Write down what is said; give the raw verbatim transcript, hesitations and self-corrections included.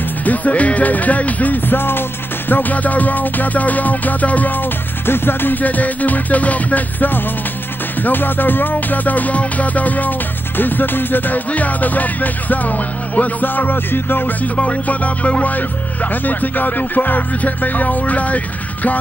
It's a D J Daisy sound. Now gather round, gather round, gather round. It's a D J Daisy with the roughneck sound. Now gather round, gather round, gather round. It's the D J Daisy and the roughneck sound. Well, Sarah, she knows she's my woman and my wife. Anything I do for her, take my own life. Can't